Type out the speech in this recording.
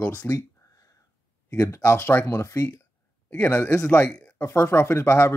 Go to sleep. He could outstrike him on the feet. Again, this is like a first round finish by Javier.